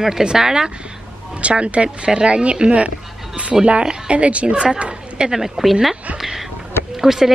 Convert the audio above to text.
Morë te Zara, çantën Ferragni me fular, edhe xhinsat, edhe McQueen. Kurse.